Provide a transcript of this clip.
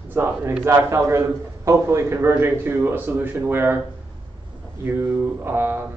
It's not an exact algorithm, hopefully converging to a solution where you